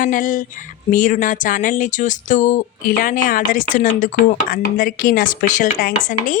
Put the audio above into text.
Channel. మీరు నా ఛానల్ని చూస్తూ ఇలానే ఆదరిస్తున్నందుకు అందరికీ నా స్పెషల్ thanks అండి.